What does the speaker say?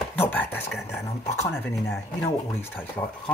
Not bad, that's going down. I can't have any now. You know what all these taste like. I can't.